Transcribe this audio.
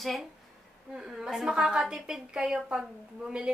Mas Ano makakatipid kayo pag bumili.